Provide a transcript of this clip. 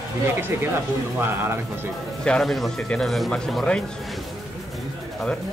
Diría que se queda a punto. Bueno, ahora mismo sí. Sí, ahora mismo sí, tienen el máximo range. A ver.